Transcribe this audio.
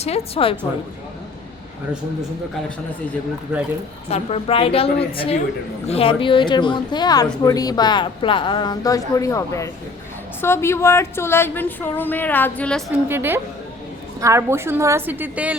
6 ভরি। আরো সুন্দর সুন্দর কালেকশন আছে, এই যেগুলো একটু ব্রাইডাল। তারপর ব্রাইডাল হচ্ছে হেভি ওয়েটের মধ্যে 8 ভরি বা 10 ভরি হবে আর কি। সো ভিউয়ার, চলে আসবেন শোরুমে রাজ জুয়েলার্স লিমিটেডে আর বসুন্ধরা সিটিতে।